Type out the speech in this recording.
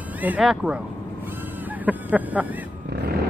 And Acro.